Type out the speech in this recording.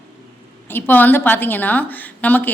இப்போ வந்து பார்த்திங்கன்னா நமக்கு.